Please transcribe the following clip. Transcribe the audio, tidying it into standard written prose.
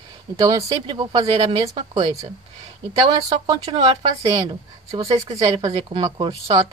Então, eu sempre vou fazer a mesma coisa. Então, é só continuar fazendo. Se vocês quiserem fazer com uma cor só.